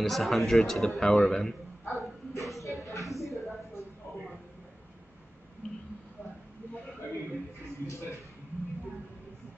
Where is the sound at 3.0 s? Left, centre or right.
Centre.